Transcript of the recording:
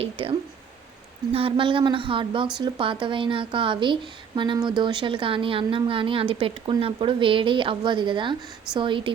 8. నార్మల్గా మన హాట్ బాక్సులు పాతవైనాక అవి మనము దోశలు కానీ అన్నం కానీ అది పెట్టుకున్నప్పుడు వేడి అవ్వదు కదా. సో ఈ.